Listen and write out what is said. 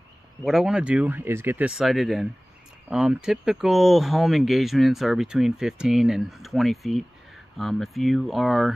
What I want to do is get this sighted in. Typical home engagements are between 15 and 20 feet. If you are